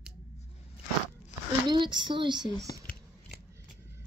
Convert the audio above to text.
A new exclusive.